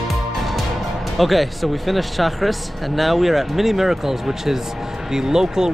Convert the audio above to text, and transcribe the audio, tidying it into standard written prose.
Okay, so we finished Shacharis, and now we are at Mini Miracles, which is the local